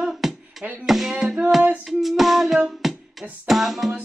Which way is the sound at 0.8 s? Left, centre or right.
Centre.